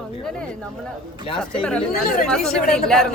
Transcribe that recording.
അങ്ങനെ നമ്മള് സത്യം പറഞ്ഞാ ഞാൻ ഒരു മാസം ഇവിടെ ഇല്ലായിരുന്നു.